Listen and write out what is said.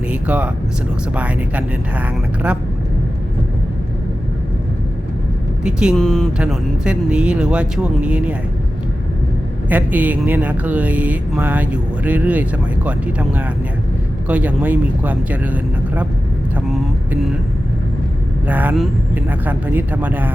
นี้ก็สะดวกสบายในการเดินทางนะครับ ที่จริงถนนเส้นนี้หรือว่าช่วงนี้เนี่ย แอดเองเนี่ยนะเคยมาอยู่เรื่อยๆ สมัยก่อนที่ทำงานเนี่ยก็ยังไม่มีความเจริญนะครับทำเป็น ร้านเป็นอาคารพาณิชย์ธรรมดา